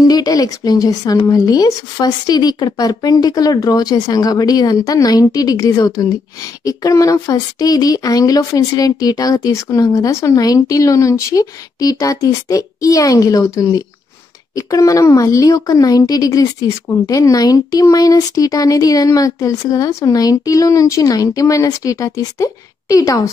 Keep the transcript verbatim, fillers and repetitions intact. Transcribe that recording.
In detail explain చేస్తాను మళ్ళీ. So first ఇది ఇక్కడ పర్పెండిక్యులర్ డ్రా చేసాం కాబట్టి ఇదంతా నైంటీ డిగ్రీస్ అవుతుంది. ఇక్కడ మనం ఫస్ట్ ఇది angle of incident టీటాగా తీసుకున్నాం కదా, సో నైంటీలో నుంచి టీటా తీస్తే ఈ యాంగిల్ అవుతుంది. ఇక్కడ మనం మళ్ళీ ఒక నైంటీ డిగ్రీస్ తీసుకుంటే ninety minus theta అనేది ఇదని మనకు తెలుసు కదా, సో నైంటీలో నుంచి ninety minus theta తీస్తే టీటా వస్తుంది.